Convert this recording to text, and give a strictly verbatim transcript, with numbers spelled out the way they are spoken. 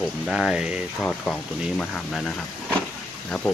ผมได้ถอดกล่องตัวนี้มาทำแล้วนะครับ แล้วผม